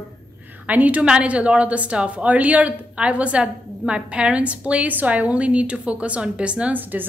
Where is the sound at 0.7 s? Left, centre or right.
Right.